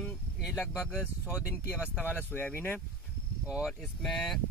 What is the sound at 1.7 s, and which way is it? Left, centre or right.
Speech, left.